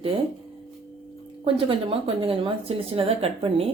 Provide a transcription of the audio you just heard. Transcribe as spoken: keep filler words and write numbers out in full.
கொஞ்சம் கொஞ்சமாக கொஞ்சம் கொஞ்சமாக சின்ன சின்னதாக கட் பண்ணி.